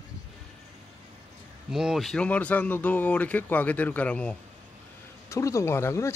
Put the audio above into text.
もうひろまるさんの動画俺結構上げてるから、もう撮るとこがなくなっちゃう。